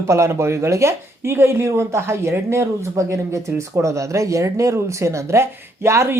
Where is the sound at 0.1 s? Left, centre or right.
Right.